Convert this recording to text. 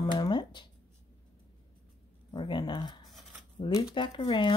Moment. We're gonna loop back around.